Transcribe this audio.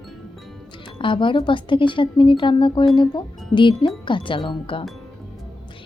আবারও 5 থেকে 7 মিনিট রান্না করে নেব। দিয়ে দিলাম কাঁচা লঙ্কা।